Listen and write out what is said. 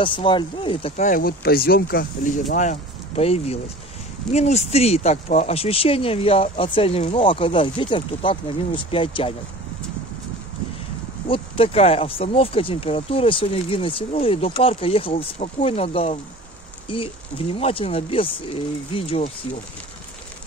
Асфальт, ну и такая вот поземка ледяная появилась. Минус 3, так по ощущениям я оцениваю, ну а когда ветер, то так на минус 5 тянет. Вот такая обстановка, температура сегодня в Виннице. Ну и до парка ехал спокойно, да, и внимательно, без видеосъемки.